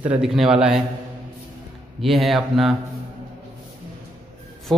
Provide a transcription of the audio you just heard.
तरह दिखने वाला है। ये है अपना।